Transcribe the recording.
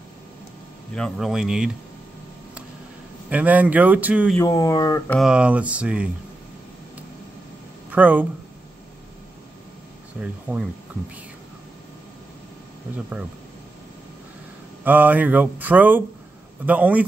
You don't really need. And then go to your, let's see, probe. Sorry, holding the computer. Where's the probe? Here you go. Probe. The only